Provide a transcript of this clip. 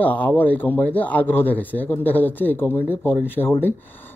আবার এই কোম্পানিতে আগ্রহ দেখাচ্ছে। এখন দেখা যাচ্ছে এই কোম্পানিটির foreign share holding.